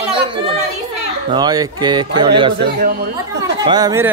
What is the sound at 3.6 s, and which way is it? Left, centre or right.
Speech, centre.